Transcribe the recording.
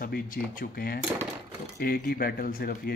सभी जीत चुके हैं, तो एक ही बैटल सिर्फ ये।